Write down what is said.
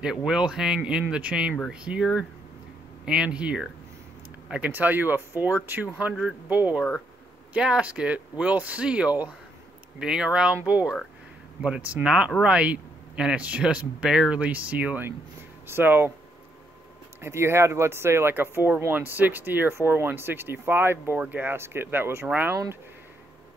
It will hang in the chamber here and here. I can tell you a 4200 bore gasket will seal being a round bore, but it's not right and it's just barely sealing. So if you had, let's say, like a 4160 or 4165 bore gasket that was round,